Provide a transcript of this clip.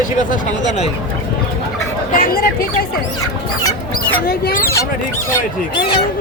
বেশি বেচার ক্ষমতা নাই। ঠিক হয়েছে। আমরা ঠিক, সবাই ঠিক।